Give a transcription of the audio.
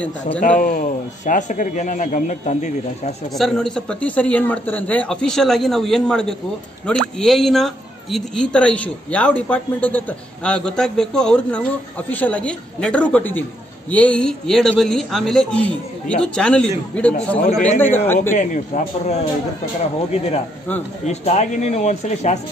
ಅಂತ. ತಾವು ಶಾಸಕರಿಗೆ ಏನಾನ ಗಮನಕ್ಕೆ ತಂದಿದ್ದೀರಾ ಶಾಸಕರು? ಸರ್ ನೋಡಿ ಸರ್, ಪ್ರತಿ ಸರಿ ಏನ್ ಮಾಡ್ತಾರೆ ಅಂದ್ರೆ ಅಫಿಷಿಯಲ್ ಆಗಿ ನಾವು ಏನ್ ಮಾಡಬೇಕು ನೋಡಿ, ಎಇನ ಇದು ಈ ತರ ಇಶ್ಯೂ ಯಾವ ಡಿಪಾರ್ಟ್ಮೆಂಟ್ ಗೊತ್ತಾಗಬೇಕು ಅವ್ರಿಗೆ ನಾವು ಅಫಿಷಿಯಲ್ ಆಗಿ ಲೆಟರು ಕೊಟ್ಟಿದ್ದೀವಿ. AE, AEE, ಆಮೇಲೆ ಇ, ಇದು ಚಾನಲ್ ಇದು. ಓಕೆ, ನೀವು ಪ್ರಾಪರ್ ಇದ್ರ ಪ್ರಕಾರ ಹೋಗಿದ್ದೀರಾ. ಇಷ್ಟಾಗಿ ನೀನು ಒಂದ್ಸಲಿ ಶಾಸಕ.